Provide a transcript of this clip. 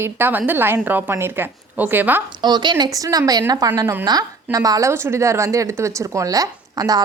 நீட்டாக வந்து line draw பண்ணியிருக்கேன். ஓகேவா? ஓகே, நெக்ஸ்ட்டு நம்ம என்ன பண்ணணும்னா, நம்ம அளவு சுடிதார் வந்து எடுத்து வச்சுருக்கோம்ல, அந்த